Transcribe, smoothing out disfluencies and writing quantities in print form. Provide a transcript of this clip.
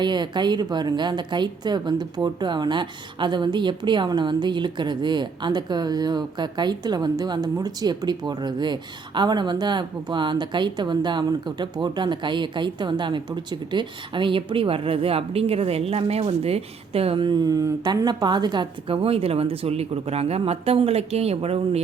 கயிறு பாருங்கள், அந்த கயிற்றை வந்து போட்டு அவனை அதை வந்து எப்படி அவனை வந்து இழுக்கிறது, அந்த கயிற்றுல வந்து அந்த முடிச்சு எப்படி போடுறது, அவனை வந்து அந்த கயிற்றை வந்து அவனுக்கிட்ட போட்டு அந்த கயிற்றை வந்து அவன் பிடிச்சிக்கிட்டு அவன் எப்படி வர்றது அப்படிங்கிறத எல்லாமே வந்து தன்னை பாதுகாத்துக்கவும் இதில் வந்து சொல்லி கொடுக்குறாங்க. மற்றவங்களுக்கும் எவ்வளவு.